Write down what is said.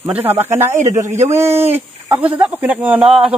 Mada sama kena eh dador ki jawi. Aku sedap aku nak ngana.